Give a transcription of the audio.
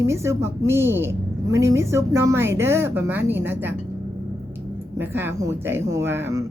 มีซุปบักมี่ มื้อนี้มีซุปหน่อไม้เด้อ ประมาณนี้นะจ๊ะ แม่ค้าฮู้ใจฮู้ว่า